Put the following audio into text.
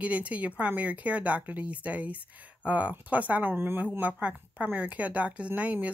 Get into your primary care doctor these days. Plus, I don't remember who my primary care doctor's name is.